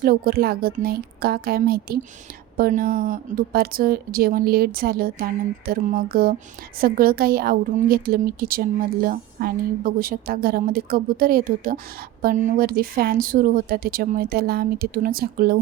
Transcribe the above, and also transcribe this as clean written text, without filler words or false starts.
लवकर लागत नाही का काय माहिती. पण दुपारचं जेवण लेट झालं. त्यानंतर मग सगळं काही आवरून घेतलं मी किचनमधलं. आणि बघू शकता घरामध्ये कबूतर येत होतं, पण वरती फॅन सुरू होता, त्याच्यामुळे त्याला आम्ही तिथूनच हाकलवून.